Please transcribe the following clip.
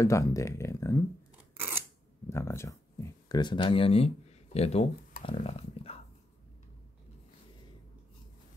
말도 안 돼. 얘는 나가죠. 그래서 당연히 얘도 안 올라갑니다.